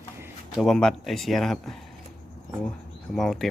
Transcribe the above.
ตัวบำบัดไอเสียนะครับ โอ้เขม่าเต็ม